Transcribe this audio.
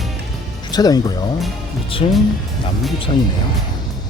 주차장이고요. 2층 남주차장이네요.